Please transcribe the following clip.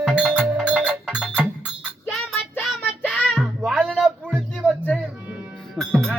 ஏன் மச்சான் மச்சான்? வாயில புளுத்தி வச்சேன்.